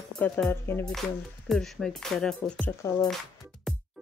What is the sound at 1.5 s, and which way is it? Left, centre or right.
Speech, centre.